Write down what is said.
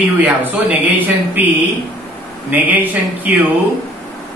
We have. So negation P, negation Q.